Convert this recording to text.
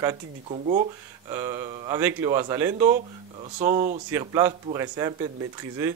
Du Congo, avec les Wazalendo, sont sur place pour essayer un peu de maîtriser.